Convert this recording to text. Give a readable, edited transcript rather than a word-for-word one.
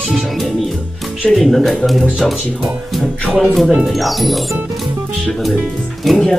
细小绵密的，甚至你能感觉到那种小气泡，它穿梭在你的牙缝当中，十分的有意思。明天。